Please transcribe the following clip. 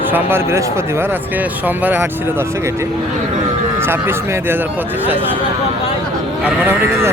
সোমবার বৃহস্পতিবার, আজকে সোমবারে হাট ছিল দর্শক, এটি 26 মে 2025 আর মোটামুটি কিন্তু।